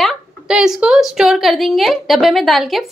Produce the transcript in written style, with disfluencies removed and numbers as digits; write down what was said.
तो इसको स्टोर कर देंगे डब्बे में डाल के।